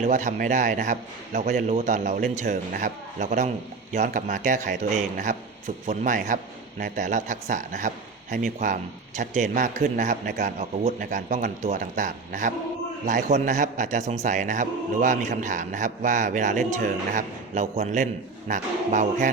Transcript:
รือว่าทำไม่ได้นะครับ เราก็จะรู้ตอนเราเล่นเชิงนะครับ เราก็ต้องย้อนกลับมาแก้ไขตัวเองนะครับ ฝึกฝนใหม่ครับในแต่ละทักษะนะครับ ให้มีความชัดเจนมากขึ้นนะครับ ในการออกอาวุธในการป้องกันตัวต่างๆนะครับ หลายคนนะครับอาจจะสงสัยนะครับ หรือว่ามีคำถามนะครับว่าเวลาเล่นเชิงนะครับ เราควรเล่นหนักเบาแค่